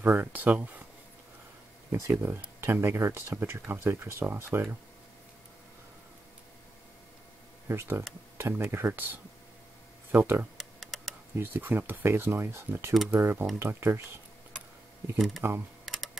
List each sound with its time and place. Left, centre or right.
0.0 s speech: right
1.9 s speech: right
7.6 s speech: right
10.6 s computer keyboard: centre
11.3 s speech: right
15.1 s speech: centre
15.8 s typing: centre